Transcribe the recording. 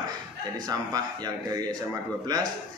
Jadi sampah yang dari SMA 12.